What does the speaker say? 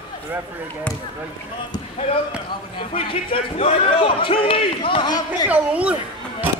The referee gave it, right? Free kick, 2-0.